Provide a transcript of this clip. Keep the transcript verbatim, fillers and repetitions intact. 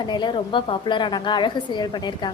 சென்னையில் ரொம்ப பாப்புலரானாங்க. அழகு சீரியல் பண்ணியிருக்காங்க.